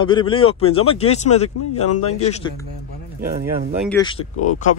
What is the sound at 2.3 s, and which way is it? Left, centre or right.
Speech, centre.